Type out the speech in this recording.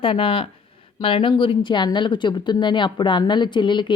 తన మరణం గురించి అన్నలకు చెబుతుందని, అప్పుడు అన్నలు చెల్లెలకి.